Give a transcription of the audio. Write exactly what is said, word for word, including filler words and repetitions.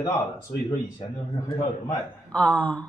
大的，所以说以前呢是很少有人卖的。啊。